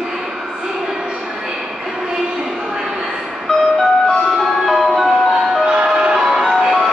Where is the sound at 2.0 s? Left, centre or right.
Centre.